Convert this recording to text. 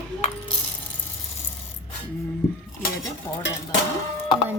ఇదైతే పౌడర్ వేద్దాము.